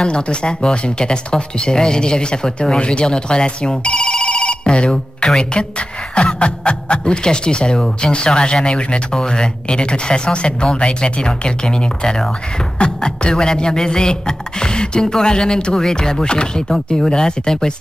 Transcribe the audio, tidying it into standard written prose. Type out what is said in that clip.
Dans tout ça? Bon, c'est une catastrophe, tu sais. Ouais, j'ai déjà vu sa photo. Non, je veux dire notre relation. Allô? Cricket? Où te caches-tu, salaud? Tu ne sauras jamais où je me trouve. Et de toute façon, cette bombe va éclater dans quelques minutes, alors. Te voilà bien baisé. Tu ne pourras jamais me trouver. Tu as beau chercher tant que tu voudras, c'est impossible.